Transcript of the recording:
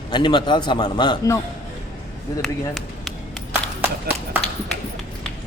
అన్ని మతాలు సమానమా? No. Give the big hand.